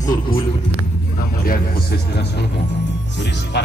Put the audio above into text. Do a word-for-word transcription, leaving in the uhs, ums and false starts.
Orgulho da mulher que você se transformou. Por isso,